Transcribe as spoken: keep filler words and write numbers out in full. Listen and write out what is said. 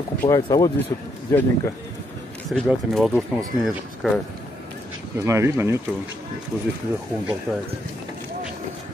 Купается. А вот здесь вот дяденька с ребятами воздушного змея запускает. Не знаю, видно, нету. Вот здесь наверху он болтает.